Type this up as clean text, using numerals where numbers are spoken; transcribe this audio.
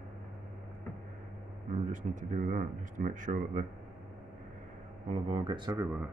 And we just need to do that just to make sure that the olive oil gets everywhere.